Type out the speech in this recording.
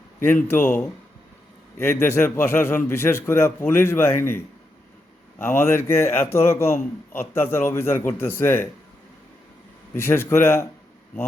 কিন্তু এই দেশের প্রশাসন, বিশেষ করে পুলিশ বাহিনী, আমাদেরকে এত রকম অত্যাচার অবিচার করতেছে, বিশেষ করে।